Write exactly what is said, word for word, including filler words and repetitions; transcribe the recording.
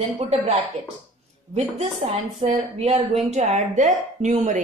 Then put a bracket. With this answer, we are going to add the numerator.